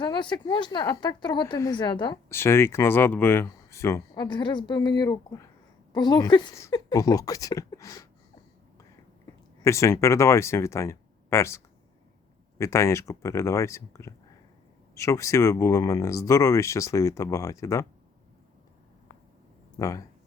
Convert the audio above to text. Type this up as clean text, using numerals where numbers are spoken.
За носик можна, а так трогати нельзя, да? Ще рік назад би все, Отгриз би мені руку. По локоть. По локоть. Персюнь, передавай всім вітання. Персик. Вітаннячко передавай всім, каже. Щоб всі ви були в мене здорові, щасливі та багаті, да? Давай.